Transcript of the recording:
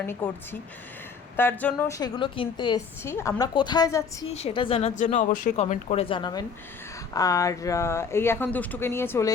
করছি, তার জন্য সেগুলো কিনতে এসছি। আমরা কোথায় যাচ্ছি সেটা জানার জন্য অবশ্যই কমেন্ট করে জানাবেন। আর এই এখন দুষ্টুকে নিয়ে চলে।